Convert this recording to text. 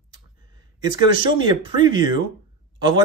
It's going to show me a preview of what